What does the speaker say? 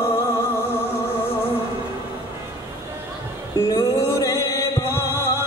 নূরে।